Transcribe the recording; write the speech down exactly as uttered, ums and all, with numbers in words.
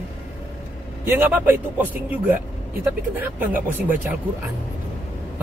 Ya nggak apa-apa itu posting juga. Ya tapi kenapa nggak posting baca Al-Quran?